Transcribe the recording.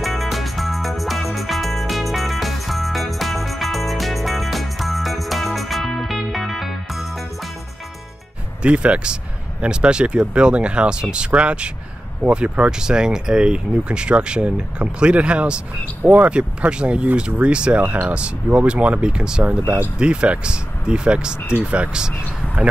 Defects, and especially if you're building a house from scratch, or if you're purchasing a new construction completed house, or if you're purchasing a used resale house, you always want to be concerned about defects, defects, defects. I know.